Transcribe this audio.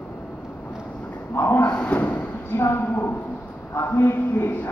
まもなく1番ホームに各駅停車。